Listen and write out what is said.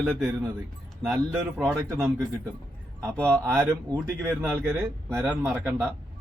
തരുന്നത്. നല്ലൊരു പ്രോഡക്റ്റ് നമുക്ക് കിട്ടും. അപ്പോൾ ആരും ഊട്ടിക്ക് വരുന്ന ആൾക്കാർ വരാൻ മറക്കണ്ട.